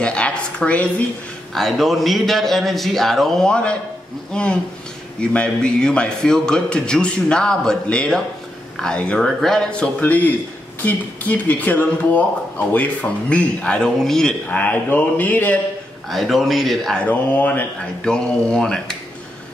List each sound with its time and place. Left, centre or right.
0.0 s a sound: centre
1.5 s a man's voice: centre
14.5 s speech: centre
16.1 s a man's voice: centre
16.9 s speech: centre
18.0 s a man's voice: centre